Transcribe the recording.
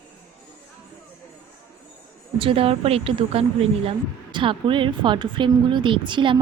পুজো দেওয়ার পর একটু দোকান ঘুরে নিলাম, ঠাকুরের ফটো ফ্রেমগুলো দেখছিলাম।